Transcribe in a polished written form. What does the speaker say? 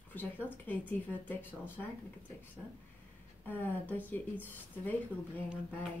Hoe zeg je dat? Creatieve teksten als zakelijke teksten. Dat je iets teweeg wil brengen bij